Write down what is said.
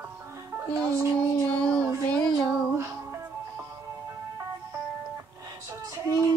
Really low.